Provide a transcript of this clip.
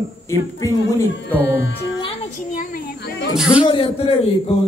y Pingüinito. Gloria Trevi con